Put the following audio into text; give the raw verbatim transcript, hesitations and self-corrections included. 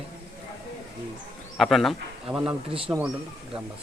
আপনার নাম? আমার নাম কৃষ্ণ মণ্ডল, গ্রামবাসী।